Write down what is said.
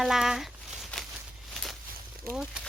ลา โอ้ย